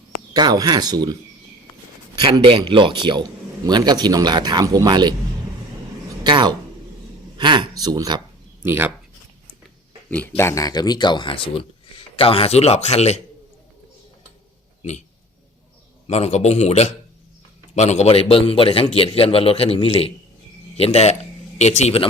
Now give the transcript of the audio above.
950 คันแดงล้อเขียว เหมือนกับที่น้องหลาถามผมมาเลย 950 ครับ นี่ครับ นี่ด้านหน้าก็มี950 950รอบคันเลย นี่บ่าวน้องก็บ่ฮู้เด้อบ่าวน้องก็บ่ได้เบิ่งบ่ได้สังเกตคือกันว่ารถคันนี้มีเลข เห็นแต่ FC เพิ่นเอา